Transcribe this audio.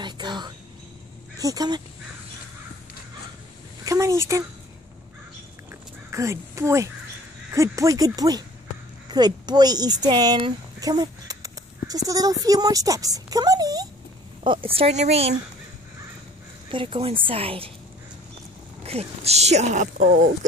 I go. Hey, come on. Come on, Easton. Good boy. Good boy, good boy. Good boy, Easton. Come on. Just a little few more steps. Come on, E. Oh, it's starting to rain. Better go inside. Good job. Oh,